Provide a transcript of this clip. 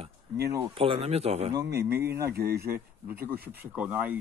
Nie no, Pole namiotowe. No miejmy nadzieję, że do tego się przekona i